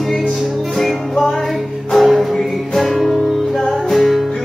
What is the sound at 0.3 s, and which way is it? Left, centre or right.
Music, centre.